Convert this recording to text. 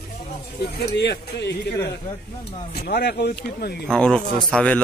Ikki riyatda, ikki riyat. Nariyoqqa o'tib ketmang. Ha, urug' savel.